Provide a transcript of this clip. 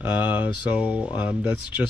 So that's just